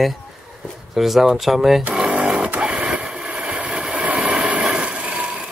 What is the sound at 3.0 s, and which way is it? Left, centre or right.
Vehicle, centre.